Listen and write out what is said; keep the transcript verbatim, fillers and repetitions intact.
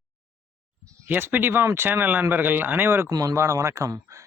SPD form channel நண்பர்கள் அனைவருக்கும் அன்பான வணக்கம்.